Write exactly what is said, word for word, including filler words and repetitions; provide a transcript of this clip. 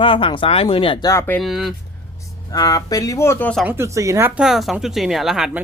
ถ้าฝั่งซ้ายมือเนี่ยจะเป็น อ่าเป็นรีโวตัว สองจุดสี่ นะครับ ถ้า สองจุดสี่ เนี่ย รหัสมัน